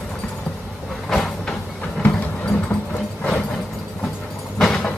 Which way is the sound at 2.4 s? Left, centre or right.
Centre.